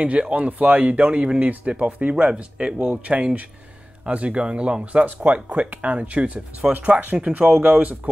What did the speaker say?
Change it on the fly. You don't even need to dip off the revs. It will change as you're going along. So that's quite quick and intuitive. As far as traction control goes, of